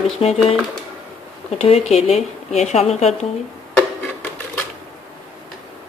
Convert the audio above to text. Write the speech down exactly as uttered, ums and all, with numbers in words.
इसमें जो है कटे हुए केले ये शामिल कर दूँगी।